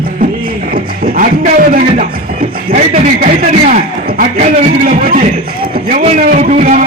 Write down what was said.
அக்காவை தங்கச்சான். கைத்தட்டி கைத்தட்டுங்க. அக்கா தங்கச்சிக்குள்ள போட்டி எவ்வளவு நேரம் விட்டு விடாம.